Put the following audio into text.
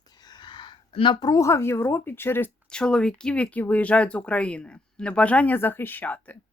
Напруга в Європі через чоловіків, які виїжджають з України. Небажання захищати.